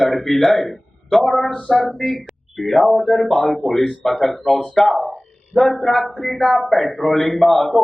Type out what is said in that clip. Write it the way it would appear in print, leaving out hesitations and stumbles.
ઝડપી લઈ ધોરણસરની વેળાવદર પાલ police મથકનો staff ગત રાત્રિના પેટ્રોલિંગમાં હતો.